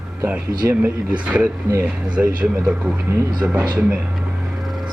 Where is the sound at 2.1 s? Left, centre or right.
Centre.